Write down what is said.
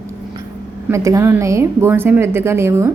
మెత్తగానే ఉన్నాయి, బోన్స్ ఏమి పెద్దగా లేవు.